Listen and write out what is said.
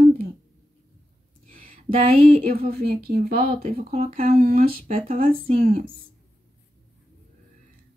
Daí, eu vou vir aqui em volta e vou colocar umas pétalazinhas.